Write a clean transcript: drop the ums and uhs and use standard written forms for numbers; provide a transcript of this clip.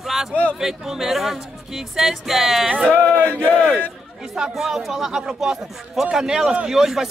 Plaza, feito bumerangue, o que vocês querem? Sangue! Isso agora eu falar a proposta. Foca nelas que hoje vai.